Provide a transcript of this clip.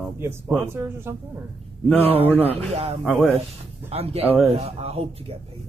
You have sponsors or something? Or? No, we're not. I wish. I'm getting. I wish. I hope to get paid.